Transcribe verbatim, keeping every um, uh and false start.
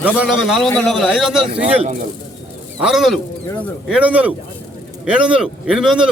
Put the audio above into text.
Double double నాలుగు వందలు double ఐదు వందలు సింగిల్ ఆరు వందలు ఏడు వందలు ఏడు వందలు ఎనిమిది వందలు.